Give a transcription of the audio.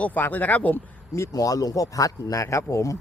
ฝากเลยนะครับผมมีดหมอหลวงพ่อพัดนะครับผม